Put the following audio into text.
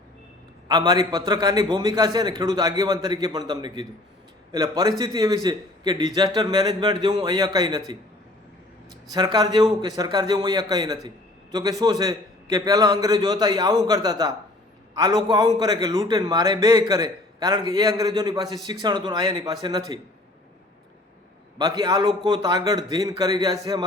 આ મારી પત્રકારની ભૂમિકા છે અને ખેડૂત આગેવાન તરીકે પણ તમને કીધું. એટલે પરિસ્થિતિ એવી છે કે ડિઝાસ્ટર મેનેજમેન્ટ જેવું અહીંયા કંઈ નથી, સરકાર જેવું કે સરકાર જેવું અહીંયા કંઈ નથી. તો કે શું છે કે પહેલાં અંગ્રેજો હતા એ આવું કરતા હતા, આ લોકો આવું કરે કે લૂંટે ને મારે બે કરે, કારણ કે એ અંગ્રેજોની પાસે શિક્ષણ હતું ને અહીંયાની પાસે નથી. બાકી આ લોકો તાગડ ધીન કરી રહ્યા છે.